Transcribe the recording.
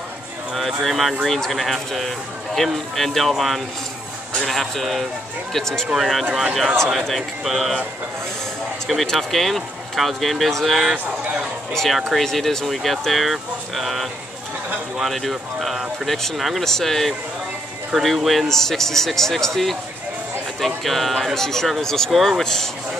Draymond Green's going to have to, him and Delvon are going to have to get some scoring on Juwan Johnson, I think. But it's going to be a tough game. College game day's there. We'll see how crazy it is when we get there. You want to do a prediction? I'm going to say Purdue wins 66-60. I think MSU struggles to score, which